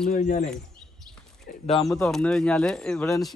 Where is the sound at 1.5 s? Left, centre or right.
Left.